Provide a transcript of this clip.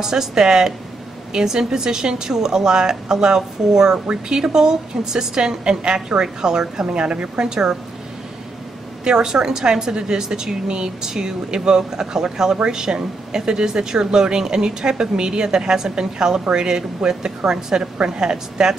Process that is in position to allow for repeatable, consistent, and accurate color coming out of your printer. There are certain times that it is that you need to evoke a color calibration. If it is that you're loading a new type of media that hasn't been calibrated with the current set of print heads, that's